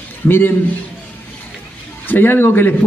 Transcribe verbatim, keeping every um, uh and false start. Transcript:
Miren, si hay algo que les puedo